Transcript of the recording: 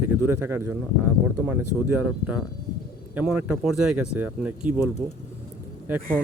থেকে দূরে থাকার জন্য। আর বর্তমানে সৌদি আরবটা এমন একটা পর্যায়ে গেছে, আপনি কি বলবো এখন।